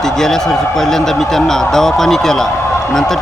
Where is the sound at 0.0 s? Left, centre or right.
Centre.